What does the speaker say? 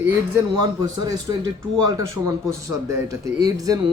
8 Gen 1 processor, S22 আলট্রার সমান processor দেয় এটাতে, 8 জেন।